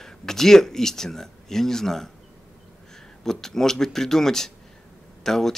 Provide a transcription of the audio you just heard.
Где истина? Я не знаю. Вот, может быть, придумать, да вот.